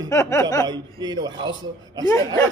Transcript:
You talking about you ain't no Hausa. I said, I